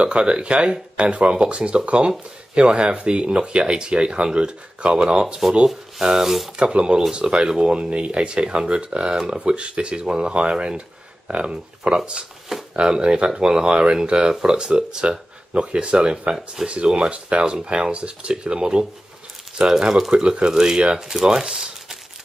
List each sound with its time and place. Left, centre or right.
0.0 s speech: right
5.7 s rub: centre
6.6 s speech: right
12.5 s a sound: centre
13.0 s speech: right
21.1 s rub: centre